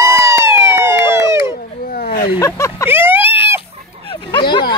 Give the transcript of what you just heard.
Yes! Yeah.